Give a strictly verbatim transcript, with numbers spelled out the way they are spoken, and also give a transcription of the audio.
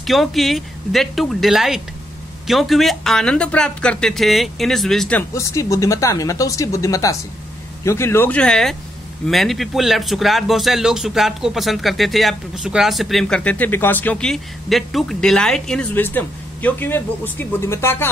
क्योंकि दे टुक डिलाइट, क्योंकि वे आनंद प्राप्त करते थे, in his wisdom, उसकी बुद्धिमत्ता में, मतलब उसकी बुद्धिमत्ता से। क्योंकि लोग जो है, many people loved Socrates, बहुत सारे लोग सुकरात को पसंद करते थे या सुकरात से प्रेम करते थे, because क्योंकि they took delight in his wisdom, क्योंकि वे उसकी बुद्धिमत्ता का।